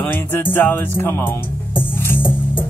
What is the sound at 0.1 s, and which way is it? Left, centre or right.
Speech, left.